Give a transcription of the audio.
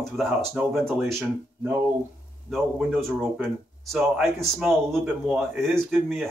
Through the house, no ventilation, no windows are open. So I can smell a little bit more. It is giving me a